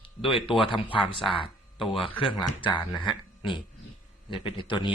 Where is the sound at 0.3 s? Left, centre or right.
Centre.